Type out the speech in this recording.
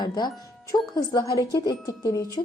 Da çok hızlı hareket ettikleri için.